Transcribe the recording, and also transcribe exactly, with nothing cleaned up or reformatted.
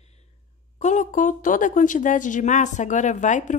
Colocou toda a quantidade de massa, agora vai pro